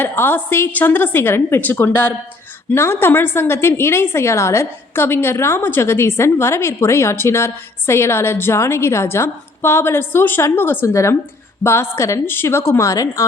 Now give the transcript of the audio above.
ஆ.சே. சந்திரசேகரன் பெற்றுக்கொண்டார். நா தமிழ் சங்கத்தின் இணை செயலாளர் கவிஞர் ராம ஜெகதீசன் வரவேற்புரையாற்றினார். செயலாளர் ஜானகி ராஜா, பாவலர் சு. சண்முகசுந்தரம், பாஸ்கரன், சிவகுமாரன்.